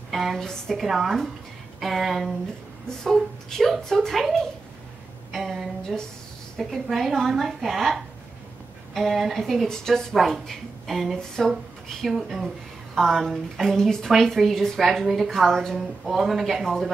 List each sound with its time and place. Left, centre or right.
0.1 s a sound: centre
0.4 s a woman's voice: centre
3.0 s speech: centre
5.3 s a sound: centre
5.9 s speech: centre
6.6 s a woman's voice: centre
13.7 s a woman's voice: centre